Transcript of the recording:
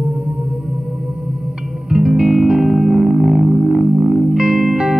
(no speech)